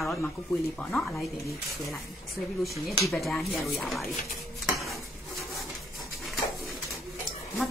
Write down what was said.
တော့ဒီမှာကိုကွေးလေးပေါ့နော်အလိုက်တင်လေးဆွဲလိုက်ဆွဲပြီးလို့ရှိရင်ဒီဘက်တန်းညှက်လို့ရပါပြီ။